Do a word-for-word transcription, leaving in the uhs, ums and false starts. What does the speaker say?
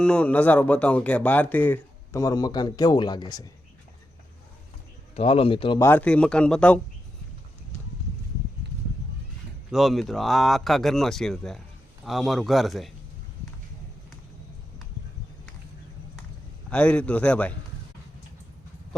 નો નજારો બતાવું કે બહારથી તમારું મકાન કેવું લાગે છે. તો હાલો મિત્રો, બહારથી મકાન બતાવું. જો મિત્રો, આ આખા ઘરનો સીન છે. આ અમારું ઘર છે. આવી રીતનું છે ભાઈ.